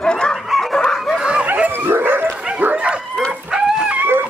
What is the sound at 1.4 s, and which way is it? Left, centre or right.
Dog, right.